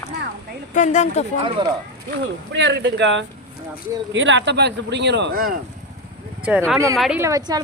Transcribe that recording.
இப்போ இந்தாங்கக்கா ஃபோன். இப்படியா இருக்கட்டும்க்கா, கீழே அட்டை பாக்ஸ் பிடிங்கணும். சரி. ஆமா, மடியில வச்சாலும்.